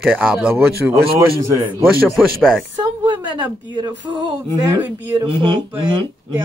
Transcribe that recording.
Okay, Abla, what's your pushback? Some women are beautiful, very beautiful, but they're